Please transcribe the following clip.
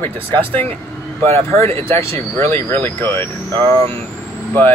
Disgusting, but I've heard it's actually really, really good. But